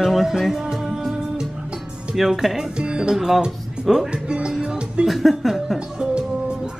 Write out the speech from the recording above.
With me. You okay? You look lost. Ooh.